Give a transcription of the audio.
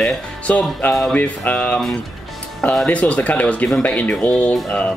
There. So this was the card that was given back in the old